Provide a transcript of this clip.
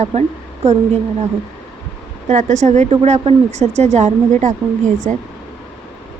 आपण करून घेणार आहोत. तर आता सगळे तुकडे आपण मिक्सरच्या जारमध्ये टाकून घ्यायचे आहेत.